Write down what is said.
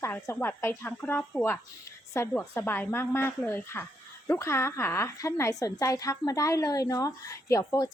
ต่างจังหวัดไปทั้งครอบครัว สะดวกสบายมากๆเลยค่ะ ลูกค้าค่ะท่านไหนสนใจทักมาได้เลยเนาะเดี๋ยวโฟ